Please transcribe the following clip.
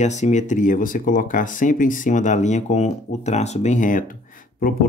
A simetria, você colocar sempre em cima da linha com o traço bem reto. Propor.